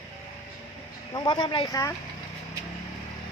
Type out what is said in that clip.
น้องบอสทำอะไรคะ?